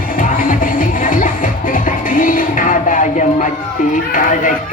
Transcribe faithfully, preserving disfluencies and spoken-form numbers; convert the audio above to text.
வாமடி நல்லா கொட்டு அடி. ஆடாய மச்சி.